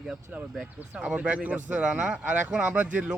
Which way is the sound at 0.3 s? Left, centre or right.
Centre.